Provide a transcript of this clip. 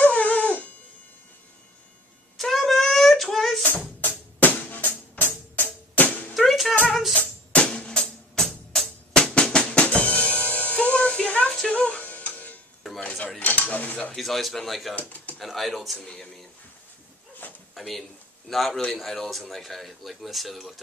Tell me twice, three times, four if you have to. He's always been like an idol to me. I mean, not really an idol as in like I necessarily looked